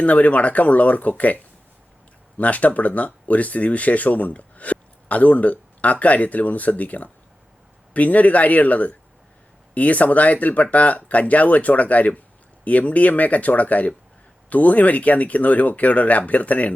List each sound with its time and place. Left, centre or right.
0.0 s speech: left
2.4 s speech: left